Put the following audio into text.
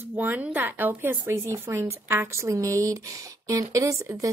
One that LPS Lazy Flames actually made, and it is this.